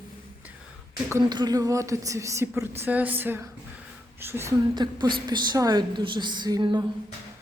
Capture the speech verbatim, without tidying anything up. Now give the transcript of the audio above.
І контролювати ці всі процеси. Щось вони так поспішають дуже сильно.